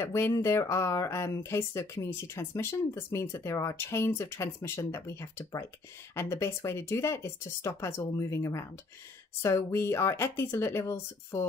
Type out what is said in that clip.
When there are cases of community transmission, this means that there are chains of transmission that we have to break. And the best way to do that is to stop us all moving around. So we are at these alert levels for